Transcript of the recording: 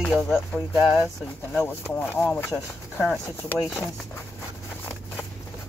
Videos up for you guys so you can know what's going on with your current situations.